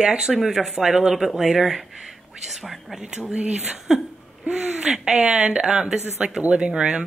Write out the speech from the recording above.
We actually moved our flight a little bit later. We just weren't ready to leave. And this is like the living room.